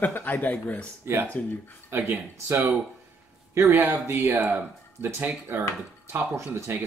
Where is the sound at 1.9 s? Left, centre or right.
Right.